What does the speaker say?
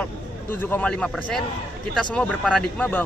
7,5%, kita semua berparadigma bahwa